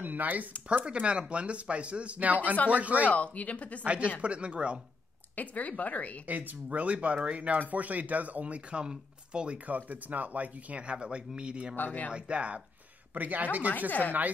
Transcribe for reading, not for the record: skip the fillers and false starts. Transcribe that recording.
Nice, perfect amount of blend of spices. Now, unfortunately, on the grill. You didn't put this in the pan. I just put it in the grill. It's very buttery. It's really buttery. Now, unfortunately, it does only come fully cooked. It's not like you can't have it like medium or anything like that. But again, I think it's just a nice